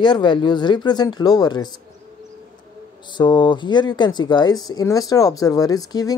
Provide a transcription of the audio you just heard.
Higher values represent lower risk. So here you can see guys, InvestorObserver is giving